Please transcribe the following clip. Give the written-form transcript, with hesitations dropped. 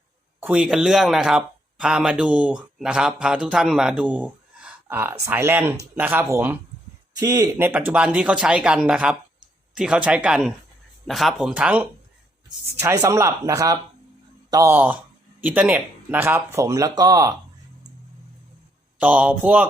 คุยกันเรื่องนะครับ พามาดูนะครับ พาทุกท่านมาดู สายแลนนะครับผม ที่ในปัจจุบันที่เขาใช้กันนะครับ ที่เขาใช้กัน นะครับ ผมทั้ง ใช้สำหรับนะครับ ต่ออินเทอร์เน็ตนะครับ ผมแล้วก็ ต่อพวก